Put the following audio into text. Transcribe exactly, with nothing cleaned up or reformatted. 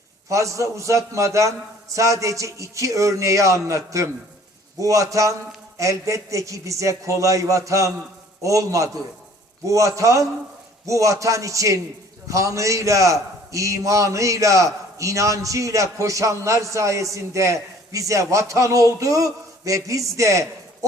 Fazla uzatmadan sadece iki örneği anlattım. Bu vatan elbette ki bize kolay vatan olmadı. Bu vatan, bu vatan için kanıyla, imanıyla, inancıyla koşanlar sayesinde bize vatan oldu ve biz de